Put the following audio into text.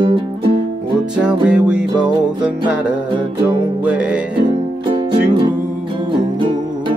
Well, tell me we both matter, don't we? Too.